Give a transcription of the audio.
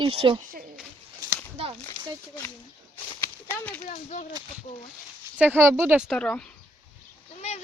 І все. Да, 5 годин. І там ми будемо вдвох розпаковувати. Це халабуда стара. Ну, ми.